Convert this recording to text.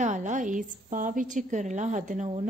ඔයාලා ඊස්ට් පාවිච්චි කරලා හදන ඕන.